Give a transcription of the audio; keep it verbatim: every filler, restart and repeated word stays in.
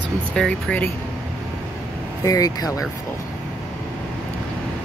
This one's very pretty, very colorful.